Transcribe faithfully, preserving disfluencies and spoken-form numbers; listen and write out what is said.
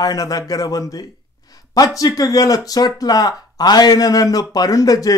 ఆయన దగ్గర ఉంది. పచ్చిక గల చోట్ల ఆయన నన్ను పరుండజే.